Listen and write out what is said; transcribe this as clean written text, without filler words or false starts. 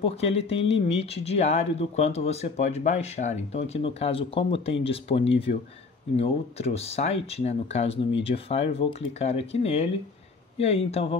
Porque ele tem limite diário do quanto você pode baixar. Então aqui no caso, como tem disponível em outro site, né, no caso no Mediafire, vou clicar aqui nele e aí então